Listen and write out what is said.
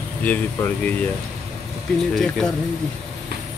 ये भी पड़ गई है। पिने चेक कर ली जी।